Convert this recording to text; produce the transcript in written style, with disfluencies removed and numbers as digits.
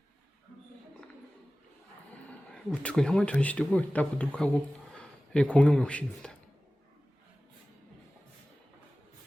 우측은 현관 전실이고 이따 보도록 하고, 여기 공용 욕실입니다.